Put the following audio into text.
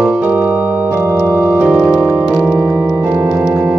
(no speech)